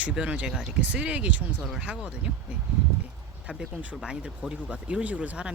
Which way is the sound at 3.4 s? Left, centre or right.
Right.